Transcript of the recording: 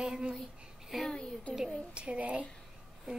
Family. How are you doing today?